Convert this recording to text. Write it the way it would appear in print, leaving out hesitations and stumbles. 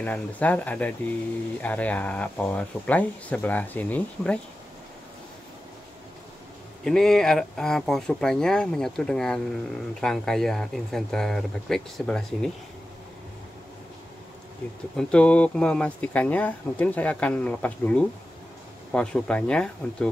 Kemungkinan besar ada di area power supply sebelah sini, Bray. Ini power supply-nya menyatu dengan rangkaian inverter backlight sebelah sini. Gitu. Untuk memastikannya, mungkin saya akan melepas dulu power supply-nya untuk